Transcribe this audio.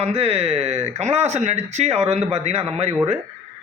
வந்து கமலஹாசன் நடித்து அவர் வந்து பார்த்தீங்கன்னா அந்த மாதிரி ஒரு